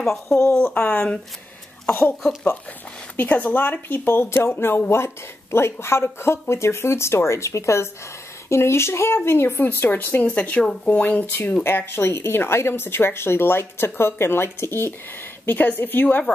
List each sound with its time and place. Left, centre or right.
0.0 s speech: centre
0.4 s a woman's voice: left
0.7 s a woman's voice: left
1.9 s a woman's voice: left
3.2 s a woman's voice: left
9.6 s a woman's voice: left
10.6 s speech: centre
10.9 s a woman's voice: left
11.6 s a woman's voice: left
15.4 s a woman's voice: left